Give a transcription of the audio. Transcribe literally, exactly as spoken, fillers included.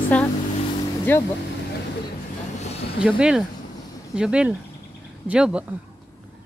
Sa Job. Jobil. Jobil. Job.